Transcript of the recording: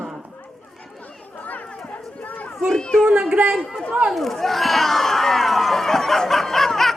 Фортуна Грейн Патронус.